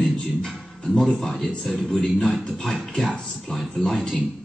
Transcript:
Engine and modified it so that it would ignite the piped gas supplied for lighting.